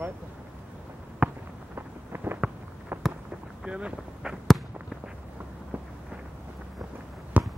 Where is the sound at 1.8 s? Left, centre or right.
Right.